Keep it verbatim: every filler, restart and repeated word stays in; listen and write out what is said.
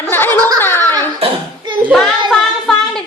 นะให้ลูกนาย ฟังฟังฟังเ